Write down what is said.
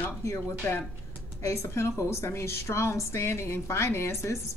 Out here with that Ace of Pentacles, that means strong standing in finances.